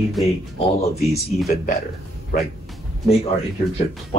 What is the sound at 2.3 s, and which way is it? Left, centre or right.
Speech, left.